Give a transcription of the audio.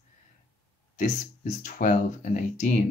This is 12 and 18.